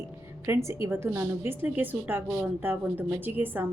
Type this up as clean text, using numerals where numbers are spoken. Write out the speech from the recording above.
Friends, ಇವತ್ತು ನಾನು ಬಿಸಿಲಿಗೆ ಸೂಟ್ ಆಗುವಂಥ ಒಂದು ಮಜ್ಜಿಗೆ ಸಾಂಬಾರು.